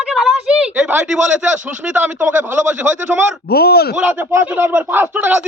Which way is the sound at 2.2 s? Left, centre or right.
Right.